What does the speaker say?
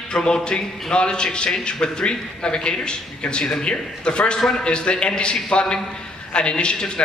Promoting knowledge exchange with three navigators. You can see them here. The first one is the NDC Funding and Initiatives.